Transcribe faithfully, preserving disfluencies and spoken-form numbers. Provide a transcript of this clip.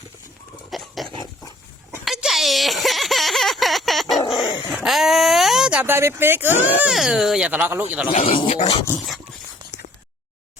ใจ เออจับได้ไปปิ๊กเอออย่าทะเลาะกันลูกอย่าทะเลาะกันลูก